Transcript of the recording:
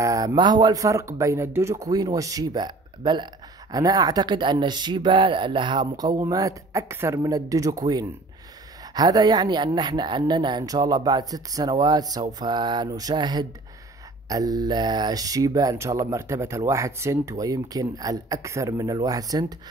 ما هو الفرق بين الدوجكوين والشيبا؟ بل أنا أعتقد أن الشيبا لها مقومات أكثر من الدوجكوين. هذا يعني أننا إن شاء الله بعد 6 سنوات سوف نشاهد الشيبا إن شاء الله مرتبة 1 سنت ويمكن الأكثر من 1 سنت.